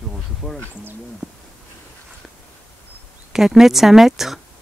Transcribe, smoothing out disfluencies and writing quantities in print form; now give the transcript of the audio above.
4 mètres, 5 mètres.